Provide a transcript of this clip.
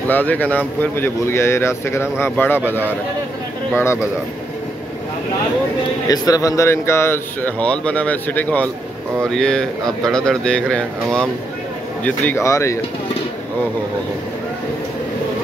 प्लाजे का नाम फिर मुझे भूल गया, ये रास्ते का नाम, हाँ बड़ा बाज़ार है, बड़ा बाज़ार। इस तरफ अंदर इनका हॉल बना हुआ है, सिटिंग हॉल, और ये आप धड़ाधड़ देख रहे हैं अवाम जितनी आ रही है। ओ हो।